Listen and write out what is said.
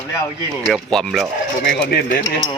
แล้วกี้นี่ เกือบคว่ำแล้ว บ่แม่นคอนเทนต์เด้นี่